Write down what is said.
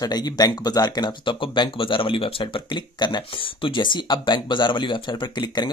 आएगी बैंक बाजार के नाम से, तो आपको बैंक बाजार वाली वेबसाइट पर क्लिक करना है। तो जैसे ही आप बैंक बाजार वाली वेबसाइट पर क्लिक करेंगे।